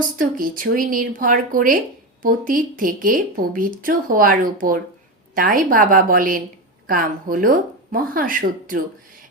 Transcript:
সমস্ত কিছুই নির্ভর করে পতিত থেকে পবিত্র হওয়ার উপর। তাই বাবা বলেন, কাম হলো মহাশত্রু।